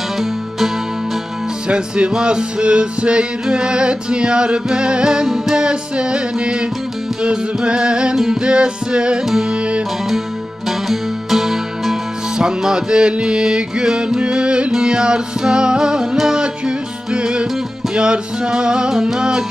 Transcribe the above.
Sen Sivas'ı seyret yar, ben de seni, kız ben de seni. Sanma deli gönül yar sana küstü, yar sana.